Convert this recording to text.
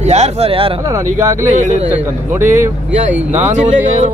ಯಾರು ಸರ್ ಯಾರು? ಅಲ್ಲ, ನಾನು ಈಗಾಗಲೇ ಹೇಳಿರ್ತಕ್ಕಂಥ ನೋಡಿ, ನಾನು.